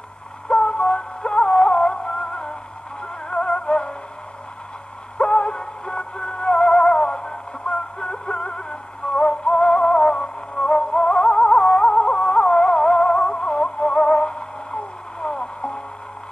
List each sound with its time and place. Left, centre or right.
0.5 s music: left
5.1 s music: left